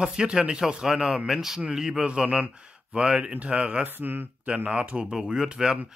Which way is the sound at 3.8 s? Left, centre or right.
Right.